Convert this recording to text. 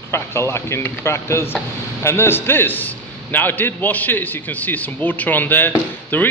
Crack-a-lackin' crackers. And there's this. Now I did wash it, as you can see some water on there. The